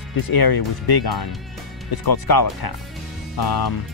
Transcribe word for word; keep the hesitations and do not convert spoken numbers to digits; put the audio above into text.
This area was big on, it's called Scallop Town. Um,